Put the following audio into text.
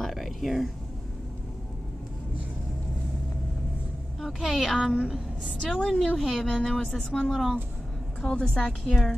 Right here. Okay, still in New Haven, there was this one little cul-de-sac here.